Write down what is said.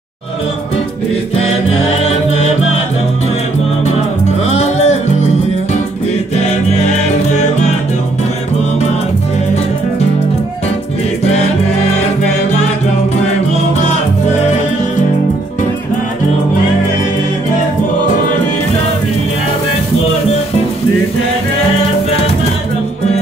Letènèl fè madanm mwen bon maten. Alelouya. Letènèl fè madanm mwen bon maten. Letènèl fè madanm mwen bon maten. Madanm mwen gen defo, li dòmi avèk kole. Letènèl fè madanm mwen.